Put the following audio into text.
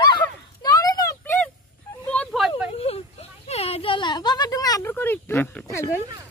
না না না, প্লিজ, বহুত ভয় পাই। হ্যাঁ চলা বাবা, তুমি আদর করো একটু ছাগল।